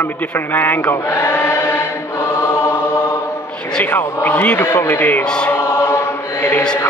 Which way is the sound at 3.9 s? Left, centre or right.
Left.